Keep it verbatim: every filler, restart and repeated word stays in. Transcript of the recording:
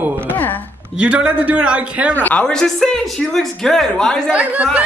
Yeah. You don't have to do it on camera. I was just saying she looks good. Why is that a crime?